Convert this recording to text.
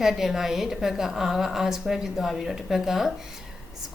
ထပ်တင်လိုက်ရင်တစ်ဖက်က r က r square ဖြစ်သွားပြီးတော့တစ်ဖက်က